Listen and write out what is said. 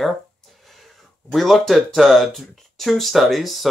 We looked at two studies.